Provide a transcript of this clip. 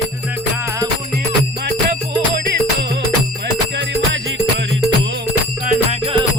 दूध खाऊन माठ फोडितो, मस्करी माझी करीतो कान्हा ग.